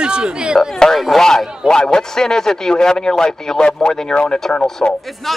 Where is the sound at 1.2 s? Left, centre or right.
Centre.